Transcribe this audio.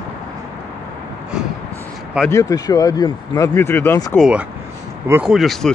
А дед еще один на Дмитрия Донского. Выходишь с той